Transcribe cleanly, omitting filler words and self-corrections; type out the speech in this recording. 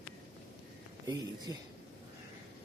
এই যে।